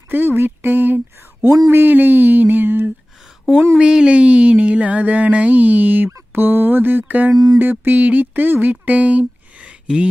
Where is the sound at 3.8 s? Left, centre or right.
Centre.